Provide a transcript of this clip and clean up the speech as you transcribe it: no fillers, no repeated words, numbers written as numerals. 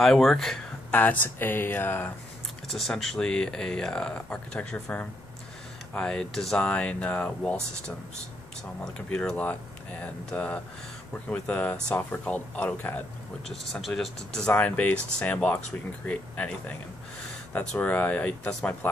I work at a, it's essentially a architecture firm. I design wall systems, so I'm on the computer a lot, and working with a software called AutoCAD, which is essentially just a design-based sandbox where you can create anything, and that's where that's my platform.